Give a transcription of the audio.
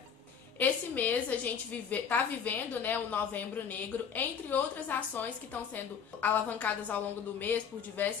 Esse mês a gente está vivendo, né, o Novembro Negro, entre outras ações que estão sendo alavancadas ao longo do mês por diversas